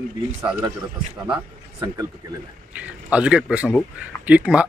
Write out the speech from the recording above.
दिन साजरा करत असताना संकल्प केलेला आहे. अजून एक प्रश्न भाऊ की एक.